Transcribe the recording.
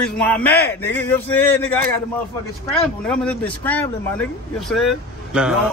Reason why I'm mad, nigga. You know what I'm saying? Nigga, I got the motherfucking scramble, nigga. I'm in this bitch scrambling, my nigga. You know what I'm saying? Nah.